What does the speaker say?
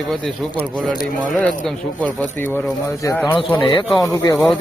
પતિ super quality માલ, એકદમ સુપર પત્તી વાળો માલ છે. 351 રૂપિયા ભાવ.